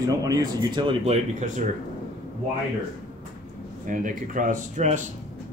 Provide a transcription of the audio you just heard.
You don't want to use a utility blade because they're wider and they could cause stress.